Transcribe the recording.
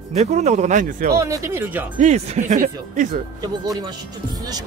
寝転んだことがないんですよ。あ、寝てみるじゃん。いいっす。いいっすよ。いいっす。じゃあ僕降ります。ちょっと涼しく。